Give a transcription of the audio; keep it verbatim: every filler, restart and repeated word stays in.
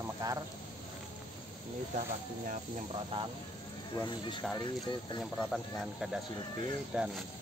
Mekar. Ini udah waktunya penyemprotan, dua minggu sekali itu penyemprotan dengan Gandasil B dan.